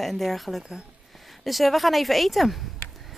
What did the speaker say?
En dergelijke. Dus we gaan even eten.